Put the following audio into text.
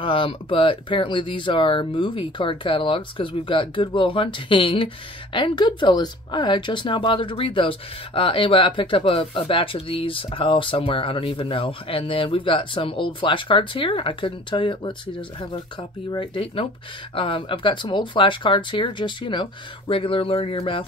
But apparently these are movie card catalogs because we've got Good Will Hunting and Goodfellas. I just now bothered to read those. Anyway, I picked up a batch of these, oh, somewhere, I don't even know. And then we've got some old flashcards here. I couldn't tell you. Let's see, does it have a copyright date? Nope. I've got some old flashcards here, just, you know, regular learn your math.